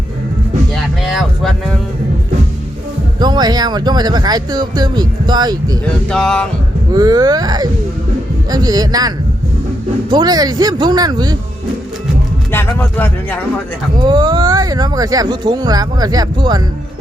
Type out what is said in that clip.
แจกแล้วส่วนหนึ่ง จงไว้ให้ยังมันจงไว้จะไปขายตื้มตื้มอีกต่ออีกติ ถูกต้อง เอ้ยยังสิเฮ็ดนั่นถุงนี้ก็สิซิมถุงนั่นหวิ งานมันหมดตัวถึงงานมันหมดแล้ว โอ้ยเนาะมันก็แซ่บทุกถุงล่ะมันก็แซ่บทุกอัน